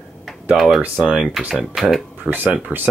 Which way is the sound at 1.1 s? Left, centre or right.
Centre.